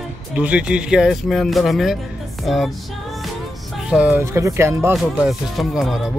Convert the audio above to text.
दूसरी चीज़ क्या है, इसमें अंदर हमें इसका जो कैनवास होता है सिस्टम का हमारा, वो।